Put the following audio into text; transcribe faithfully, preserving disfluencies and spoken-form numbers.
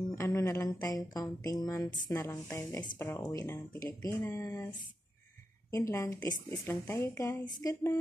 Ano na lang tayo, counting months na lang tayo guys para uwi na ng Pilipinas. Yun lang, tiis-tiis lang tayo guys. Good night.